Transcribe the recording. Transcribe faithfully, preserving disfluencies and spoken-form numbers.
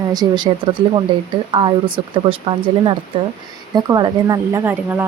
ശിവക്ഷേത്രത്തിൽ കൊണ്ടുപോയിട്ട് ആയുർസൂക്ത പുഷ്പാഞ്ജലി നടത്തുക, ഇതൊക്കെ വളരെ നല്ല കാര്യങ്ങളാണ്.